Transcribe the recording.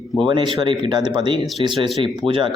భువనేశ్వరి పీఠాధిపతి శ్రీ శ్రీ శ్రీ పూజా.